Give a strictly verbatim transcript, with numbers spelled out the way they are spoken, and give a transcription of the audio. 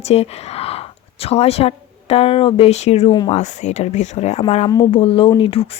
যে ছয় সাতটারও বেশি রুম আছে এটার ভিতরে। আমার আম্মু বললো উনি ঢুকছে।